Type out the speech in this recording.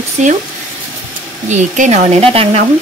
Xíu, vì cái nồi này nó đang nóng.